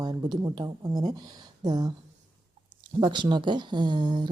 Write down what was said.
ബുദ്ധിമുട്ടാവും. അങ്ങനെ ഭക്ഷണമൊക്കെ.